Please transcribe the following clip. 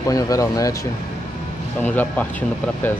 Põe o Veralnet, estamos já partindo para pesar.